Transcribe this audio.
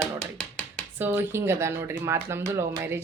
ನೋಡ್ರಿ. ಸೊ ಹಿಂಗದ ನೋಡ್ರಿ ಮಾತು ನಮ್ಮದು ಲವ್ ಮ್ಯಾರೇಜ್.